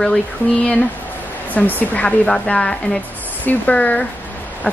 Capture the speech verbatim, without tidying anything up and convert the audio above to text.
Really clean. So I'm super happy about that. And it's super